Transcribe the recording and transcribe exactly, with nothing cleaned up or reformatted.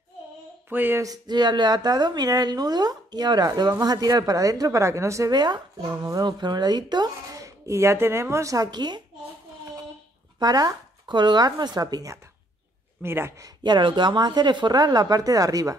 Pues yo ya lo he atado, mirad el nudo y ahora lo vamos a tirar para adentro para que no se vea. Lo movemos por un ladito y ya tenemos aquí para colgar nuestra piñata. Mirad, y ahora lo que vamos a hacer es forrar la parte de arriba.